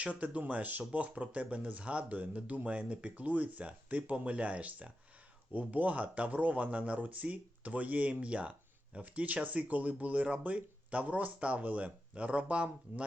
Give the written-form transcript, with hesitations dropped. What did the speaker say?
Якщо ти думаєш, що Бог про тебе не згадує, не думає, не піклується, ти помиляєшся. У Бога таврована на руці твоє ім'я. В ті часи, коли були раби, тавро ставили рабам на